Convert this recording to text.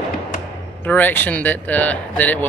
direction that it will.